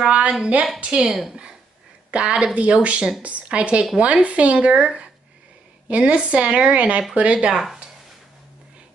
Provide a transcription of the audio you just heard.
Draw Neptune, god of the oceans. I take one finger in the center and I put a dot.